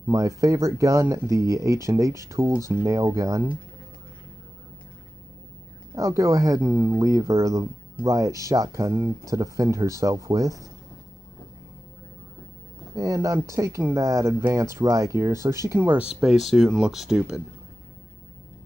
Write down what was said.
My favorite gun, the H&H Tools nail gun. I'll go ahead and leave her the riot shotgun to defend herself with. And I'm taking that advanced riot gear so she can wear a spacesuit and look stupid.